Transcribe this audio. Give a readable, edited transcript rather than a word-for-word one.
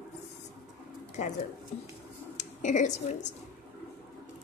Because here's worse.